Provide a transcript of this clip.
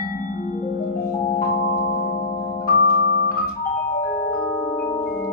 (no speech)